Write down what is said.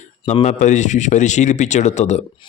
നമ്മെ പരിശീലിപ്പിച്ചെടുത്തത്.